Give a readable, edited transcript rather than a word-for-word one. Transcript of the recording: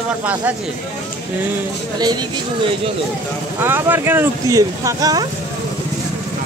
তোমার পাস আছে? তাহলে এদিকে ঢুকে চলো। আবার কেন ঢুকতে যাবি? ফাঁকা।